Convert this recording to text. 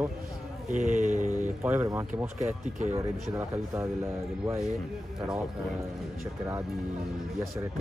E poi avremo anche Moschetti che è reduce dalla caduta dell'UAE, però cercherà di essere